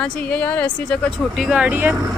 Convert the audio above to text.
चाहिए यार, ऐसी जगह छोटी गाड़ी है।